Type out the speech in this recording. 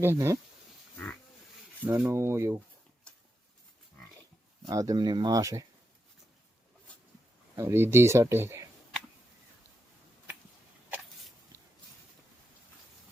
ને નાનું એવું. આ તેમની માં છે, રીધિ સાથે.